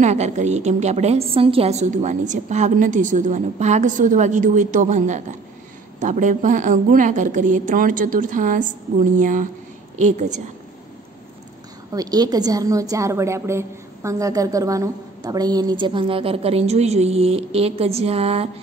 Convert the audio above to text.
ગુણાકાર કરીએ, કેમ કે આપણે સંખ્યા શોધવાની છે, ભાગ નથી શોધવાનો. ભાગ શોધવા કીધું હોય તો ભાગાકાર. તો આપણે ગુણાકાર કરીએ, 3/4 ગુણ્યા 1000. હવે 1000નો 4 વડે આપણે ભાગાકાર કરવાનો. તો આપણે અહીંયા નીચે ભાગાકાર કરીને જોઈ જોઈએ, 1000.